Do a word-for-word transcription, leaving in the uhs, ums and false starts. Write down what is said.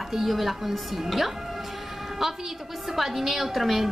Io ve la consiglio. Ho finito questo qua di Neutromed.